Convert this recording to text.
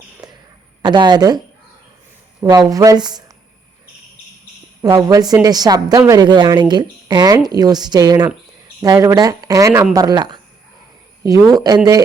അതായത് വവ്വൽസിന്റെ ശബ്ദം വരികയാണെങ്കിൽ ആൻ യൂസ് ചെയ്യണം. അതായത് ഇവിടെ an umbrella, U എന്ത്?